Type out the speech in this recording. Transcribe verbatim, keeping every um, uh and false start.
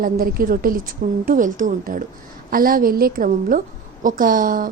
వాళ్ళందరికీ రొట్టెలు ఇచ్చుకుంటూ వెళ్తూ ఉంటాడు. అలా వెళ్ళే క్రమంలో ఒక.